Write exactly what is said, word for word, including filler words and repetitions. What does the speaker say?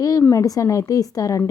Medicine అయితే ఇస్తారండి.